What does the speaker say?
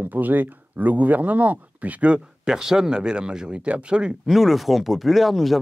Composer le gouvernement, puisque personne n'avait la majorité absolue. Nous, le Front populaire, nous avons